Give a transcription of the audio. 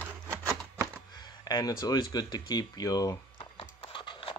And it's always good to keep your